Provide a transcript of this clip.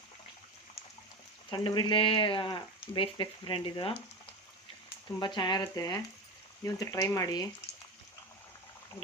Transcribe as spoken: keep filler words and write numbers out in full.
ಸಣ್ಣ ಉರಿಲೇ ಬೇಯಿಸ್ಬೇಕು ಫ್ರೆಂಡ್, ಇದು ತುಂಬ ಚೆನ್ನಾಗಿರುತ್ತೆ. ನೀವು ಟ್ರೈ ಮಾಡಿ.